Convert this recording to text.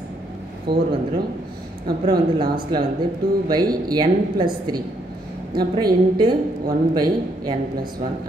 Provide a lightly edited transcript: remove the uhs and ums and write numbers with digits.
4 வந்துடும். அப்புறம் வந்து லாஸ்ட்டில் வந்து 2 by n plus 3, அப்புறம் into 1 by n plus 1.